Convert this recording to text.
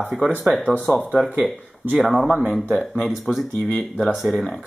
Rispetto al software che gira normalmente nei dispositivi della serie Nexus.